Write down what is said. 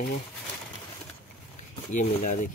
ये मिला देखिए।